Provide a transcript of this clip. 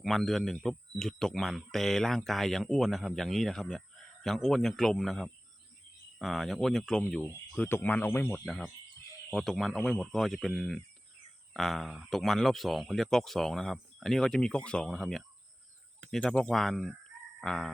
มันเดือนหนึ่งปุ๊บหยุดตกมันแต่ร่างกายยังอ้วนนะครับ อย่างนี้นะครับเนี่ยยังอ้วนยังกลมนะครับ ยังอ้วนยังกลมอยู่ คือตกมันออกไม่หมดนะครับ พอตกมันออกไม่หมดก็จะเป็น ตกมันรอบสองเขาเรียกก๊อกสองนะครับ อันนี้ก็จะมีก๊อกสองนะครับเนี่ย นี่ถ้าพ่อควาน